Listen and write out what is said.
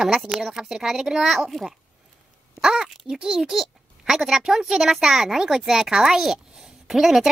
紫色のカプセルから出てくるのは、お、これ。あ、雪、雪。はい、こちら、ピョンチュウ出ました。何こいつ、かわいい。組み立てめっちゃ